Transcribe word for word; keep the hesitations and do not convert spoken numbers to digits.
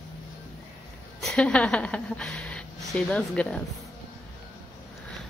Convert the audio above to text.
Cheio das graças.